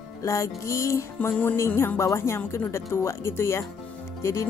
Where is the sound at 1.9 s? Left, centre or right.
Left.